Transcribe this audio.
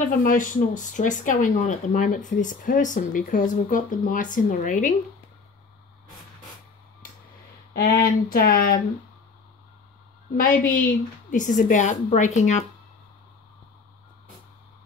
Of emotional stress going on at the moment for this person because we've got the mice in the reading. And maybe this is about breaking up.